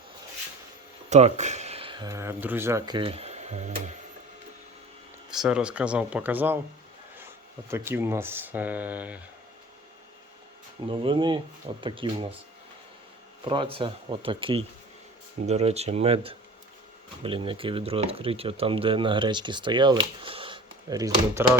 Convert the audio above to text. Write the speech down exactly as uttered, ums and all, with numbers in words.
Так, е, друзяки, е, все розказав, показав. Отакі в нас е, новини, отакі в нас праця, отакий, до речі, мед. Блін, яке відро відкриті, там, де на гречки стояли, різнотрав'я.